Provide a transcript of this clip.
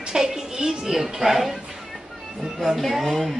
Take it easy, okay? No problem.